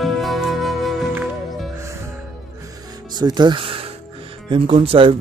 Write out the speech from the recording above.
सो इथं हेमकुंड साहेब.